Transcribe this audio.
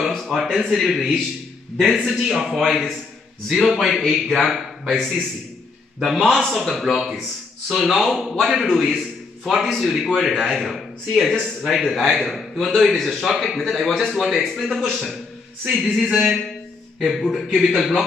Or 10 cm each. Density of oil is 0.8 gram by cc. The mass of the block is. So now what you have to do is, for this you require a diagram. See, I just write the diagram. Even though it is a shortcut method, I just want to explain the question. See, this is a cubical block.